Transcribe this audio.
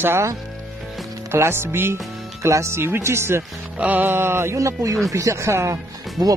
Sa Class B, Class C, which is yun na po yung pinaka.